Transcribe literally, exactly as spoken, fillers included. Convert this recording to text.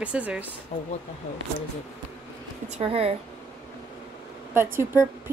Scissors. Oh, what the hell? What is it? It's for her. But two per.